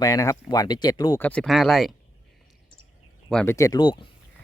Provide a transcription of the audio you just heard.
ไปนะครับ หว่านไป7ลูกครับ15ไร่ หว่านไป7ลูก